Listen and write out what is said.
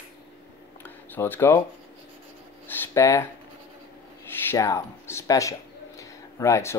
So let's go. Special. Special. Right, so